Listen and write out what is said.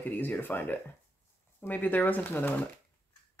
It easier to find it. Well, maybe there wasn't another one.